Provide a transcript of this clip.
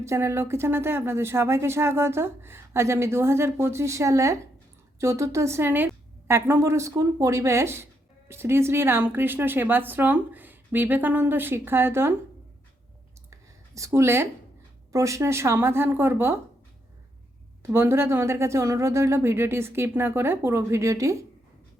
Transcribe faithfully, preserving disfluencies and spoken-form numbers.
Channel Lakshmi ছানাতে আপনাদের সবাইকে স্বাগত। আজ আমি দু হাজার পঁচিশ সালের চতুর্থ শ্রেণীর এক নম্বর স্কুল পরিবেশ শ্রী শ্রী রামকৃষ্ণ সেবাশ্রম বিবেকানন্দ শিক্ষায়তন স্কুলের প্রশ্নের সমাধান করব। তো বন্ধুরা, তোমাদের কাছে অনুরোধ রইল, ভিডিওটি স্কিপ না করে পুরো ভিডিওটি।